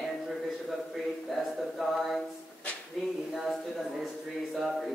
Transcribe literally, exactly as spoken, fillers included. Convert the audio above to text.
Andrew, Bishop of Crete, best of guides, leading us to the mysteries of